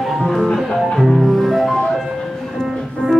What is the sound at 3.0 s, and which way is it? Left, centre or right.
Music, right.